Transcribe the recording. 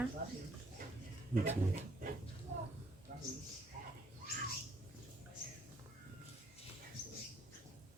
আচ্ছা।